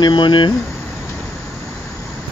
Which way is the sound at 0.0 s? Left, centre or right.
Left.